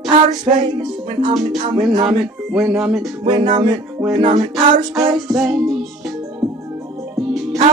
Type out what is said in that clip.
Outer space. When I'm in, I'm in, I'm in, when I'm in, when I'm in, when I'm in outer space.